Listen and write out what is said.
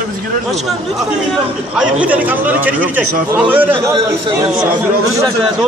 Başkan lütfen ya. Hayır, bu delikanlılar içeri girecek. Ama öyle.